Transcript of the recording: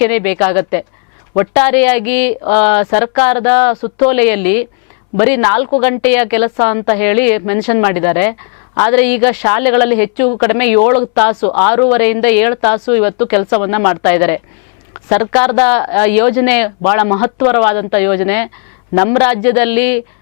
ಬೇಕಾಗತ್ತೆ. ಒಟ್ಟಾರೆಯಾಗಿ ಸರ್ಕಾರದ ಸುತ್ತೋಲೆಯಲ್ಲಿ ಬರೀ 4 ಗಂಟೆಯ ಕೆಲಸ ಅಂತ ಹೇಳಿ ಮೆನ್ಷನ್ ಮಾಡಿದ್ದಾರೆ. ಆದರೆ ಈಗ ಶಾಲೆಗಳಲ್ಲಿ ಹೆಚ್ಚು ಕಡಿಮೆ 7 ತಾಸು, 6.5ರಿಂದ 7 ತಾಸು ಇವತ್ತು ಕೆಲಸವನ್ನು ಮಾಡ್ತಾ ಇದ್ದಾರೆ. ಸರ್ಕಾರದ ಯೋಜನೆ ಭಾಳ ಮಹತ್ವರವಾದಂಥ ಯೋಜನೆ. ನಮ್ಮ ರಾಜ್ಯದಲ್ಲಿ.